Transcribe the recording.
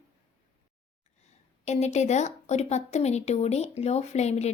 എന്നിട്ടിത് ഒരു 10 മിനിറ്റ് കൂടി ലോ ഫ്ലെയിമിൽ.